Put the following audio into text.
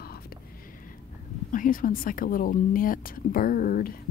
Oh, here's one's like a little knit bird.